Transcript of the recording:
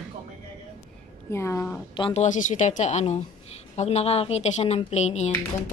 Yeah, tuwang-tuwa si sweetheart sa ano. Pag nakakita siya ng plane, ayan, tuwang.